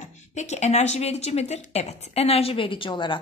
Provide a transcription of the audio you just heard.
Peki enerji verici midir? Evet. Enerji verici olarak.